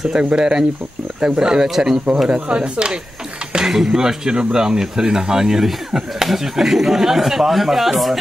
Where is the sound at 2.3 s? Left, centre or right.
Right.